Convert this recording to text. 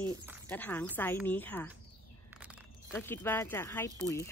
กระถางไซส์นี้ค่ะ ก็คิดว่าจะให้ปุ๋ย